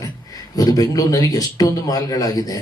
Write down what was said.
ಇವತ್ತು ಬೆಂಗಳೂರಿನಲ್ಲಿ ಎಷ್ಟೊಂದು ಮಾಲ್ಗಳಾಗಿದೆ.